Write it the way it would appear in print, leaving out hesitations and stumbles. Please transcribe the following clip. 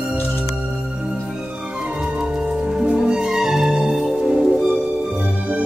(no speech)